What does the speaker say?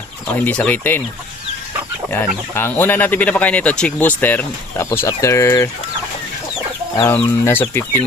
O hindi sakitin. Yan. Ang una natin pinapakain ito, chick booster. Tapos after nasa 15